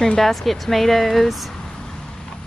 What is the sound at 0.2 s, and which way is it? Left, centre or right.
Speech, centre.